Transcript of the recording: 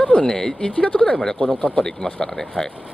多分ね、1月くらいまではこの格好でいきますからね。はい。